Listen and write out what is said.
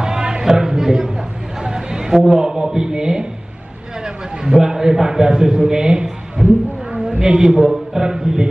Trenggiling. Kula kopine, Mbak Revanda susune, niki Bu Trenggiling.